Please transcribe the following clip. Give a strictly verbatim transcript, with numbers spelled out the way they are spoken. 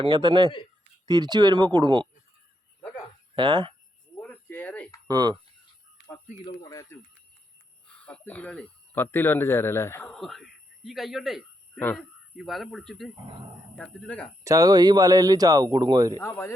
ഇറങ്ങിയാൽ തന്നെ തിരിച്ചു വരുമ്പോൾ കുടുങ്ങും. ഏ ഓരോ ചേരേ ഉം. പത്ത് കിലോ കുറയാത്ത പത്ത് കിലോനെ. പത്ത് കിലോന്റെ ചേര അല്ലേ? ഈ കൈകൊണ്ടേ ഈ വല പൊളിച്ചിട്ട് ചത്തിട്ടൊക്കെ. ചാകും, ഈ വലയിൽ ചാവും, കുടുങ്ങും അവര്. ആ വല.